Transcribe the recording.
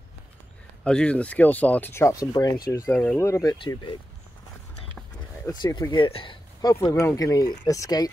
I was using the Skilsaw to chop some branches that were a little bit too big. All right, let's see if we get, hopefully we don't get any escape.